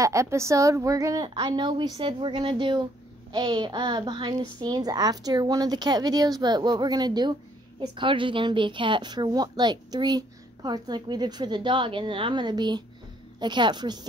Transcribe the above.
Episode, I know we said we're gonna do a behind the scenes after one of the cat videos, but what we're gonna do is Karter's gonna be a cat for one, like 3 parts like we did for the dog, and then I'm gonna be a cat for